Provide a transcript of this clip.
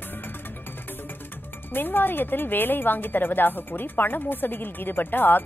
மின்வாரியத்தில் வேலை வாங்கி தருவதாக கூறி பண மோசடியில் ஈடுபட்ட